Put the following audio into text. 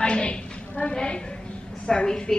So we feed.